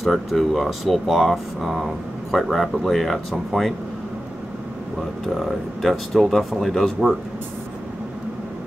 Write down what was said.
Start to slope off quite rapidly at some point, but it still definitely does work.